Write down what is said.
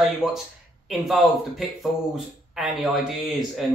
You what's involved, the pitfalls and the ideas and